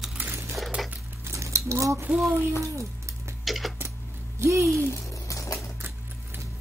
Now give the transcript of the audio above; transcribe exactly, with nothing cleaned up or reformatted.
Rock Warrior! Yay!